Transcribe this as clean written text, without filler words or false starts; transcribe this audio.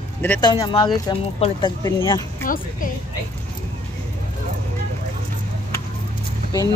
Dire taw niya magi kay mo palitag pinya. Okay.